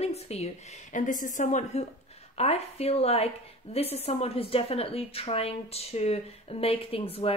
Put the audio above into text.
For you. And this is someone who I feel like this is someone who's definitely trying to make things work.